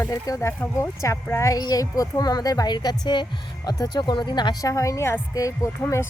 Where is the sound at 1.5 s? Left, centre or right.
Left.